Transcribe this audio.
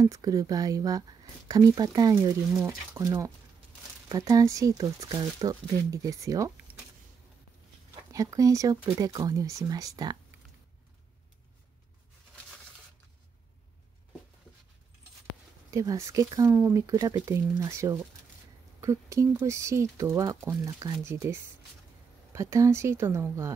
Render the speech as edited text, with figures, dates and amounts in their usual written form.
作る場合は紙パターンよりもこのパターンシートを使うと便利ですよ。100円ショップで購入しました。では透け感を見比べてみましょう。クッキングシートはこんな感じです。パターンシートの方が